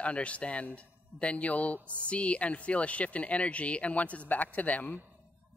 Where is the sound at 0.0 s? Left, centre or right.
Centre.